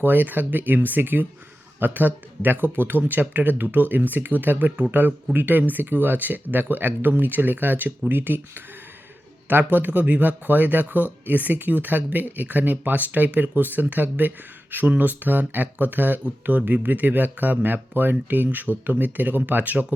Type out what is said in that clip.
কয়ে থাকবে এমসিকিউ, অর্থাৎ দেখো প্রথম চ্যাপ্টারে দুটো এমসিকিউ থাকবে, টোটাল 20টা এমসিকিউ আছে। দেখো একদম নিচে লেখা আছে 20টি। তারপর দেখো বিভাগ ক্ষয়ে দেখো এসএকিউ থাকবে, এখানে 5 টাইপের কোশ্চেন থাকবে, শূন্যস্থান, এক কথায় উত্তর, বিবৃতি ব্যাখ্যা, ম্যাপ পয়েন্টিং, সত্য মিথ্যে, এরকম 5 রকম।